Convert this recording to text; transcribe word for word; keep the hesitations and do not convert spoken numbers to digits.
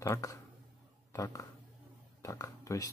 Так, так, так. То есть.